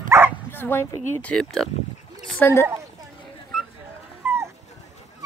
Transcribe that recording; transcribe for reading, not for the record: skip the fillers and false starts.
Just waiting for YouTube to send it.